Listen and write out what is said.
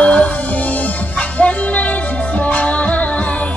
Me, that magic smile.